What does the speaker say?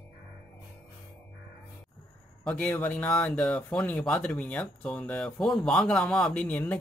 Okay, பார்த்தீங்கன்னா இந்த phone நீங்கள் பார்த்துருப்பீங்க. ஸோ இந்த ஃபோன் வாங்கலாமா அப்படின்னு என்ன